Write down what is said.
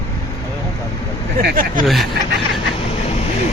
હવે શું કામ?